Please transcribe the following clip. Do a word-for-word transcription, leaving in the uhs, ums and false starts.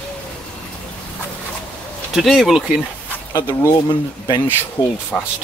Today we're looking at the Roman bench holdfast.